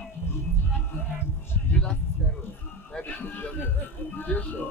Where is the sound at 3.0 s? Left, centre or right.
Left.